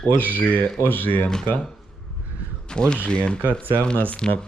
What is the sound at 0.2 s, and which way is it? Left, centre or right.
Speech, left.